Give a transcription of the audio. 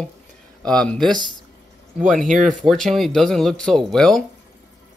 This one here, fortunately, doesn't look so well.